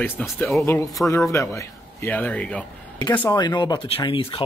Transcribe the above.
No, a little further over that way. Yeah, there you go. I guess all I know about the Chinese culture.